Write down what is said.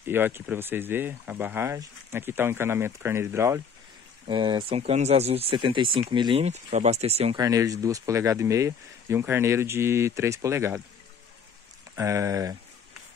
E olha aqui para vocês verem a barragem. Aqui está o encanamento do carneiro hidráulico. São canos azuis de 75 milímetros para abastecer um carneiro de 2,5 polegadas e um carneiro de 3 polegadas.